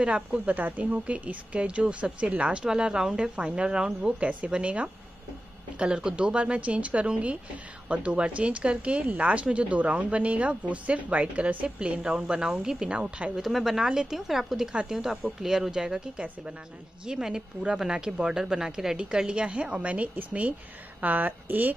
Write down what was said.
फिर आपको बताती हूँ कि इसके जो सबसे लास्ट वाला राउंड है, फाइनल राउंड, वो कैसे बनेगा। कलर को दो बार मैं चेंज करूँगी और दो बार चेंज करके लास्ट में जो दो राउंड बनेगा वो सिर्फ वाइट कलर से प्लेन राउंड बनाऊंगी बिना उठाए हुए। तो मैं बना लेती हूँ, फिर आपको दिखाती हूँ, तो आपको क्लियर हो जाएगा कि कैसे बनाना है। ये मैंने पूरा बना के बॉर्डर बना के रेडी कर लिया है और मैंने इसमें एक